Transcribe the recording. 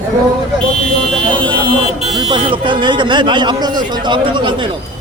দুই পাশে লোকটা নেই নেই ভাই, আপনাদের কাজ নেই।